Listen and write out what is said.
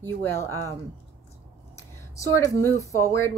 You will sort of move forward.